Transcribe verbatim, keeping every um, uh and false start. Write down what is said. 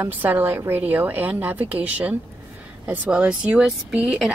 Satellite radio and navigation, as well as U S B and